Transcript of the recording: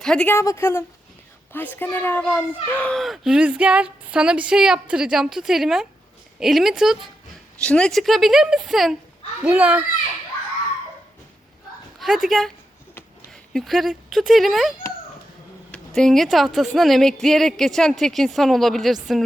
Hadi gel bakalım. Başka neler varmış? Rüzgar, sana bir şey yaptıracağım. Tut elimi. Elimi tut. Şuna çıkabilir misin? Buna. Hadi gel. Yukarı. Tut elimi. Denge tahtasından emekleyerek geçen tek insan olabilirsin.